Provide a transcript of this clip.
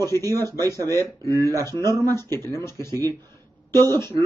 Diapositivas vais a ver las normas que tenemos que seguir todos.